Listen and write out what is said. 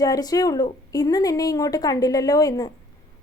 വിചാരിച്ചേ ഉള്ളൂ ഇന്ന് നിന്നെ ഇങ്ങോട്ട് കണ്ടില്ലല്ലോ എന്ന്.